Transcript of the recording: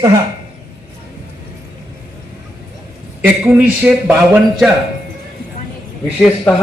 1952च्या विशेषतः.